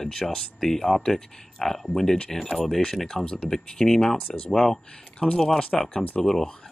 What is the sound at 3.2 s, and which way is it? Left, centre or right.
Speech, left.